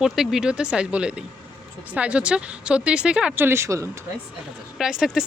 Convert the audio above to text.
প্রত্যেক ভিডিওতে সাইজ বলে দিই। সাইজ হচ্ছে 36 থেকে 48 পর্যন্ত। প্রাইস 1000। প্রাইস থাকতে।